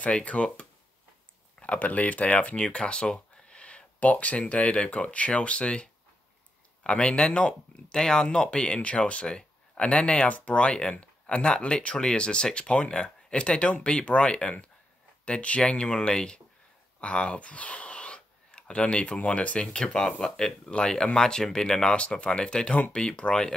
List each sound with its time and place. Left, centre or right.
0.2 s speech: left
19.6 s speech: left